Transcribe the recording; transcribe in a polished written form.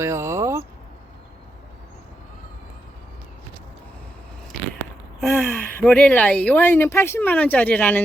아, 로렐라이 요 아이는 80만원짜리라는.